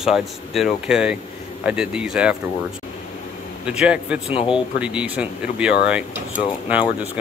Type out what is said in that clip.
Sides did okay. I did these afterwards. The jack fits in the hole pretty decent. It'll be all right. So now we're just